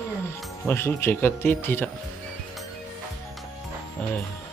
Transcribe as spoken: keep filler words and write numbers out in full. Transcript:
Mà số chỉ có tí thì đó.